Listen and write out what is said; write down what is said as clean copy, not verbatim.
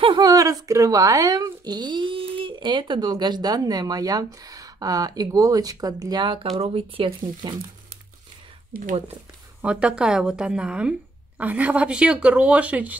Раскрываем, и это долгожданная моя иголочка для ковровой техники. Вот. Вот такая вот она. Она вообще крошечная.